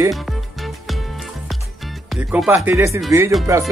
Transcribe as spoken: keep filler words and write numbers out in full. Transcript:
E compartilhe esse vídeo para